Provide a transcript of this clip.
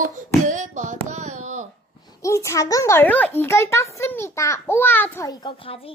네, 맞아요. 이 작은 걸로 이걸 땄습니다. 우와, 저 이거 가지고.